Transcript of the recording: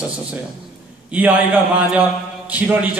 있었어요. 이 아이가 만약 길을